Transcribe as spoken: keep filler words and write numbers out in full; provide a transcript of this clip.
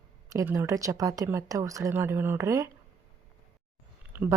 ಇದು ನೋಡ್ರಿ, ಚಪಾತಿ ಮತ್ತು ಉಸಳಿ ಮಾಡಿವಿ ನೋಡ್ರಿ.